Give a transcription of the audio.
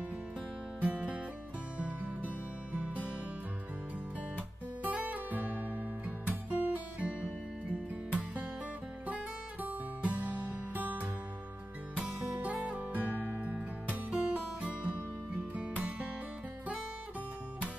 (no speech)